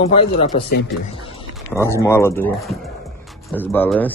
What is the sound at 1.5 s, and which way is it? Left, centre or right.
Speech, centre.